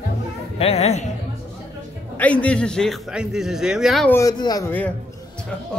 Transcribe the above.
Hè, hè? Eind is in zicht, eind is in zicht. Ja hoor, daar zijn we weer.